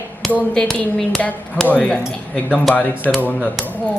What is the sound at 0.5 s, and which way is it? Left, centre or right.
Speech, centre.